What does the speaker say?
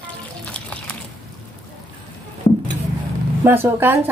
Masukkan